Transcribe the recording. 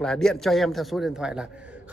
Là điện cho em theo số điện thoại là.